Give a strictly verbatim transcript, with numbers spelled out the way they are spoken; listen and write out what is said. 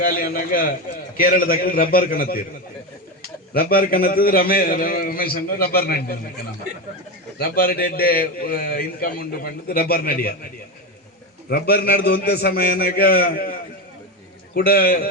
ಖಾಲಿ ಅನ್ನಾಗ ಕೇರಳದಾಗ rubber ಕಣತ್ತೀರಿ. Rubber ಕಣತ್ತದ ರಮೇ Ramesh ಅನ್ನ rubber ನಡಿ ನಮ್ಮ ರಬ್ಬರ್ ಡೆಡ್ಡೆ ಇನ್ಕಮ್ ಉಂಡು ಪಂಡದು ರಬ್ಬರ್ ನಡಿಯ. ರಬ್ಬರ್ ನಡೆದು ಒಂದೇ ಸಮಯನಾಗ ಕೂಡ.